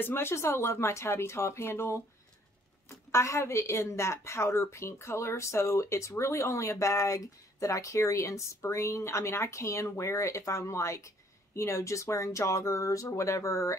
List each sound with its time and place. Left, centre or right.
0.0 s speech: left
3.1 s a woman's voice: left